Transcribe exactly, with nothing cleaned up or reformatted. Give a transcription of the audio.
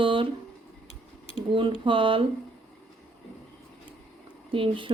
গুণফল তিনশো।